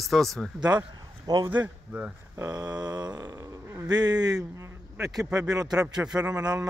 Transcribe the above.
Da, ovde. Da. Vi, ekipa je bila Trepče fenomenalna.